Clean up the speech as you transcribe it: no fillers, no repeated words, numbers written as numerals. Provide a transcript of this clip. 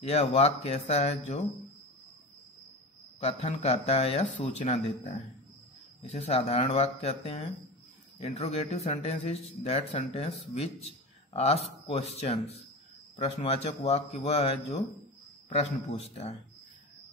यह वाक्य ऐसा है जो कथन करता है या सूचना देता है, इसे साधारण वाक्य कहते हैं। Interrogative sentence is that sentence which ask questions. प्रश्नवाचक वाक्य वह है जो प्रश्न पूछता है।